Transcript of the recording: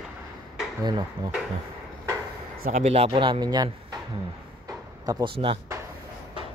Ayan oh. Sa kabila po namin yan. Tapos na.